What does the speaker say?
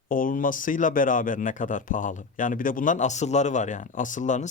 Olmasıyla beraber ne kadar pahalı. Yani bir de bunların asılları var yani. Asıllarını.